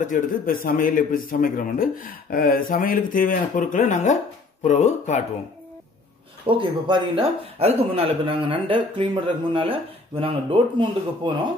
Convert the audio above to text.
எடுத்து இப்போ சமையல் எப்படி சமைக்கிறோம்னு சமையலுக்கு தேவையான பொருட்களை நாங்கள் புறவு காட்டுவோம். ஓகே, இப்போ பார்த்தீங்கன்னா அதுக்கு முன்னால் இப்போ நாங்கள் நண்டை க்ளீன் பண்ணுறதுக்கு முன்னால் இப்போ நாங்கள் டோட்முண்டுக்கு போனோம்.